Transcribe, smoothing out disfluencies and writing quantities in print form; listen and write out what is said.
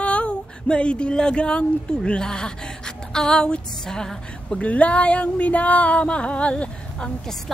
May dilagang tula at awit sa paglayang minamahal. Ang kislap.